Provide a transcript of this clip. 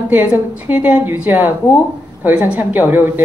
상태에서 최대한 유지하고 더 이상 참기 어려울 때.